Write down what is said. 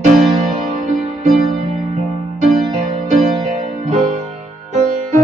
(no speech)